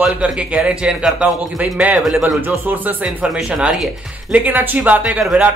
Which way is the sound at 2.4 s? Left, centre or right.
Right.